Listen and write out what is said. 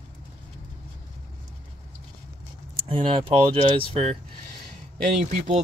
And I apologize for any people